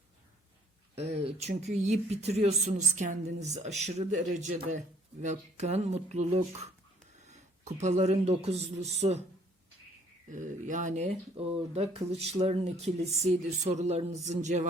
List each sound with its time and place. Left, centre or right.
0.9 s speech: right
10.2 s speech: right